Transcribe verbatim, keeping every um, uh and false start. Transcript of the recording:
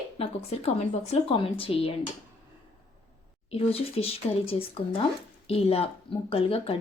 నాకు ఒకసారి కామెంట్ బాక్స్లో కామెంట్ చేయండి. ఈరోజు ఫిష్ కర్రీ చేసుకుందాం. ఇలా ముక్కలుగా కట్.